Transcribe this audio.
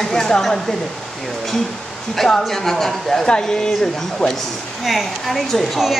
大饭店的，去大陆哦，盖彼个旅馆是最好。